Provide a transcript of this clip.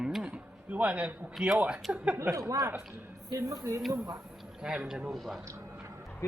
คือว่าไงกูเคี้ยวอ่ะ รู้สึกว่ากินเมื่อกี้นุ่มกว่า ใช่มันจะนุ่มกว่า